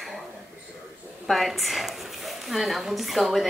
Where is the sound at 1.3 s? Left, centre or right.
Centre.